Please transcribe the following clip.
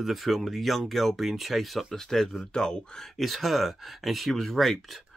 Of the film with the young girl being chased up the stairs with a doll is her, and she was raped.